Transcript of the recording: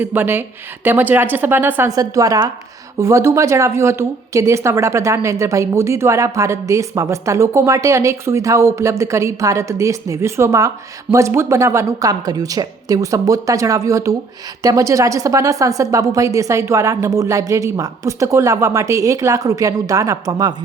બને. તેમજ રાજ્યસભાના સાંસદ દ્વારા વધુમાં જણાવ્યું હતું કે દેશના વડાપ્રધાન નરેન્દ્રભાઈ મોદી દ્વારા ભારત દેશમાં વસતા લોકો માટે અનેક સુવિધાઓ ઉપલબ્ધ કરી ભારત દેશને વિશ્વમાં મજબૂત બનાવવાનું કામ કર્યું છે તેવું સંબોધતા જણાવ્યું હતું. તેમજ રાજ્યસભાના સાંસદ બાબુભાઈ દેસાઈ દ્વારા નમો લાઇબ્રેરીમાં પુસ્તકો લાવવા માટે 1 લાખ રૂપિયાનું દાન આપવામાં આવ્યું.